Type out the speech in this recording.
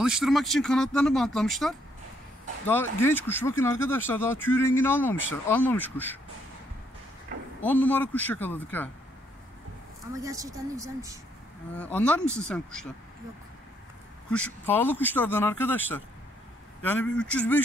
Alıştırmak için kanatlarını bantlamışlar. Daha genç kuş, bakın arkadaşlar, daha tüy rengini almamışlar. Almamış kuş. 10 numara kuş yakaladık ha. Ama gerçekten de güzelmiş. Anlar mısın sen kuştan? Yok. Kuş pahalı kuşlardan arkadaşlar. Yani bir 300-500